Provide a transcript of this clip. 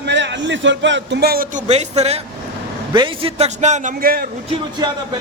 ಮೇಲೆ ಅಲ್ಲಿ ಸ್ವಲ್ಪ ತುಂಬಾ ಹೊತ್ತು ಬೇಯಿಸ್ತಾರೆ. ಬೇಯಿಸಿದ ತಕ್ಷಣ ನಮಗೆ ರುಚಿ ರುಚಿಯಾದ ಬೆಲ್ಲ.